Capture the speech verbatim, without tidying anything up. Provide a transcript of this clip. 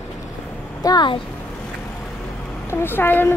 Dad, can you show them?